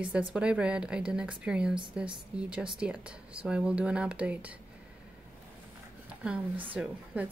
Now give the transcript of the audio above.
That's what I read. I didn't experience this just yet, so I will do an update. So let's